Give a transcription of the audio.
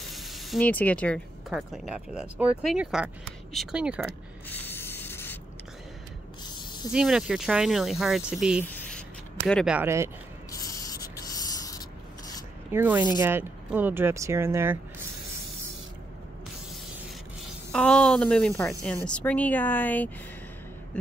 You need to get your car cleaned after this. Or clean your car. You should clean your car. Because even if you're trying really hard to be good about it, you're going to get little drips here and there. All the moving parts and the springy guy.